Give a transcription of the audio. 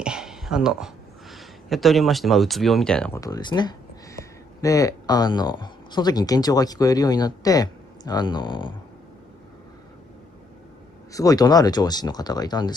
やっておりまして、まあ、うつ病みたいなことですね。で、その時に幻聴が聞こえるようになって、すごい怒鳴る上司の方がいたんです。